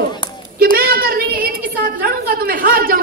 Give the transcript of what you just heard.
कि मैं अगर नहीं इनके साथ लड़ूंगा तो मैं हार जाऊंगा।